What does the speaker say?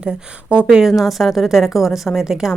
OP എഴുതുന്ന ആ സ്ഥലത്തൊരു തിരക്ക് കുറഞ്ഞ സമയത്തേക്ക്.